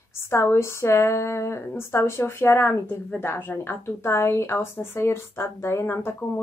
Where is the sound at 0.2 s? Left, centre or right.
Left.